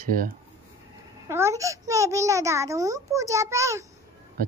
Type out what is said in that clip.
अच्छा। और मैं भी लगा दूँ पूजा पे।